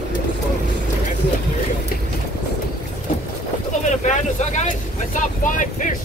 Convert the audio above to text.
Excellent. There you go. A little bit of madness, huh, guys? I saw 5 fish.